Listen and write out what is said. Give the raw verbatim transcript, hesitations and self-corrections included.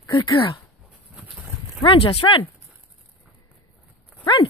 Good girl. Run, Jess, run. Run.